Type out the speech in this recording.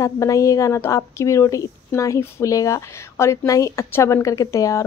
साथ बनाइएगा ना तो आपकी भी रोटी इतना ही फूलेगा और इतना ही अच्छा बन करके तैयार।